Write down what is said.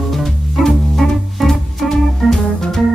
(no speech)